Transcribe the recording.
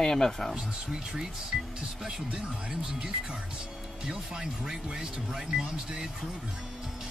AM FM. And sweet treats to special dinner items and gift cards. You'll find great ways to brighten Mom's Day at Kroger.